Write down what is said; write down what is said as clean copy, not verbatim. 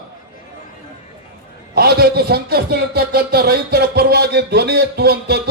ಆದ್ರೆ ಸಂಕಷ್ಟದಲ್ಲಿರ್ತಕ್ಕಂಥ ರೈತರ ಪರವಾಗಿ ಧ್ವನಿ ಎತ್ತುವಂಥದ್ದು.